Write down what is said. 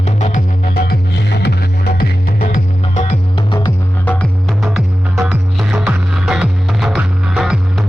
(no speech)